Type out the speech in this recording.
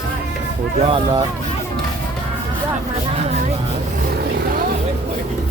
สุดยอดเลย ยอดมาแล้วเลย